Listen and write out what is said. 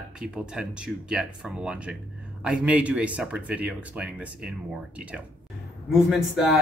People tend to get from lunging. I may do a separate video explaining this in more detail. Movements that